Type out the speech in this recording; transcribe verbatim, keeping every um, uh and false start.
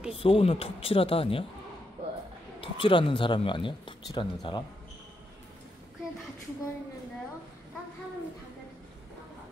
Saw는 톱질하다 아니야? 톱질하는 사람이 아니야? 톱질하는 사람? 그냥 다 죽어 있는데요. 딴 사람이 다 그냥.